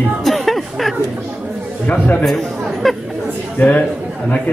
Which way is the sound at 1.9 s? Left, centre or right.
Left.